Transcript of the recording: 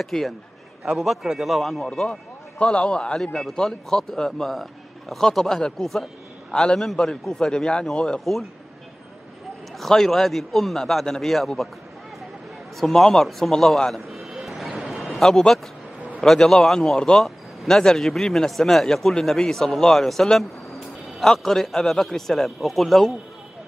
باكيا. أبو بكر رضي الله عنه وأرضاه قال علي بن أبي طالب خاطب أهل الكوفة على منبر الكوفة جميعا وهو يقول: خير هذه الأمة بعد نبيها أبو بكر، ثم عمر، ثم الله أعلم. أبو بكر رضي الله عنه وأرضاه نزل جبريل من السماء يقول للنبي صلى الله عليه وسلم: أقرئ أبا بكر السلام وقل له.